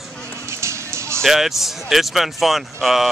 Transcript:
Yeah, it's been fun.